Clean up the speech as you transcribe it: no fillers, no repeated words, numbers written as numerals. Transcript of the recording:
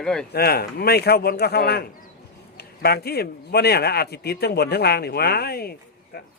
เลย เออไม่เข้าบนก็เข้าล่าง บางที่บ่เนี่ยแหละอาจจะติดทั้งบนทั้งล่างนี่ว้ายก็